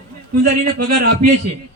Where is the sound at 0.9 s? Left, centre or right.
Right.